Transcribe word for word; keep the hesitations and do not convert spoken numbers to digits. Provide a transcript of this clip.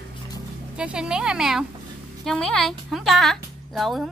Cho xin miếng hai mèo. Cho miếng đi, không cho hả? Rồi không.